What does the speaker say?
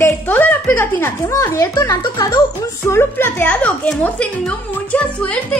De todas las pegatinas que hemos abierto, nos ha tocado un solo plateado, que hemos tenido mucha suerte.